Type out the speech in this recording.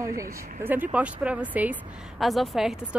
Gente, eu sempre posto pra vocês as ofertas.